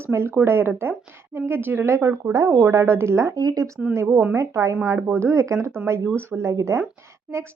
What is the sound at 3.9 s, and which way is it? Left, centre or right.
Speech, right.